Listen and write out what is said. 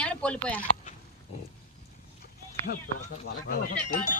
పొల్లిపోయాను.